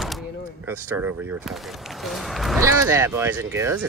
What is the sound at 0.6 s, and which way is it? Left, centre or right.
Speech, centre.